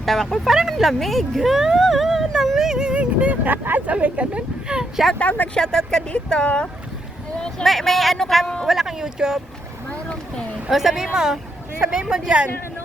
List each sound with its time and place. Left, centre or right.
0.0 s speech: centre
5.2 s speech: left
5.5 s speech: centre
7.6 s speech: centre
9.9 s boat: left
10.7 s speech: centre